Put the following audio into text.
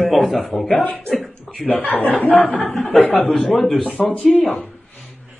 Penses à Franca, tu la prends en toi, t'as pas besoin de sentir.